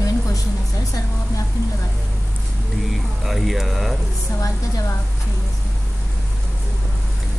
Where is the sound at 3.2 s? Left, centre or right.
Centre.